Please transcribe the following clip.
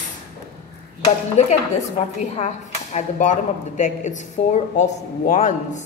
But look at this, what we have at the bottom of the deck. It's Four of Wands.